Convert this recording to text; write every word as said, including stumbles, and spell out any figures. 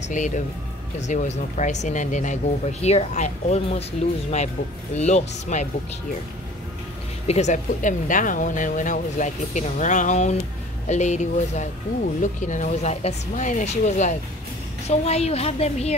Later, because there was no pricing, and then I go over here. I almost lose my book, lost my book here, because I put them down, and when I was like looking around, a lady was like, ooh, looking, and I was like, that's mine. And she was like, so why you have them here?